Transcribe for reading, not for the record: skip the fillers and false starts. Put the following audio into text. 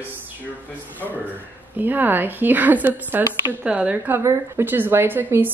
She replaced the cover. Yeah, he was obsessed with the other cover, which is why it took me